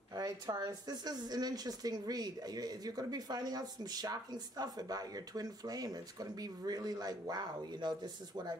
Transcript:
All right, Taurus, this is an interesting read. You're going to be finding out some shocking stuff about your twin flame. It's going to be really like, wow, you know, this is what I